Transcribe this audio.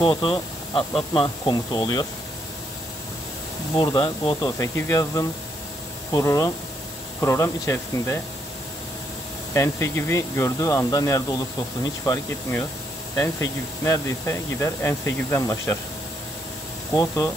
Goto atlatma komutu oluyor. Burada goto 8 yazdım. Program içerisinde N8'i gördüğü anda nerede olursa olsun hiç fark etmiyor. N8 neredeyse gider N8'den başlar. Goto.